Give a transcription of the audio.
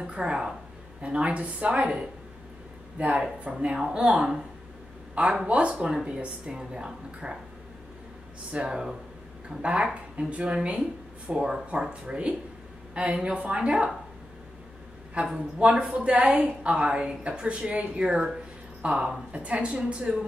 The crowd. And I decided that from now on, I was going to be a standout in the crowd. So come back and join me for part 3, and you'll find out. Have a wonderful day. I appreciate your attention to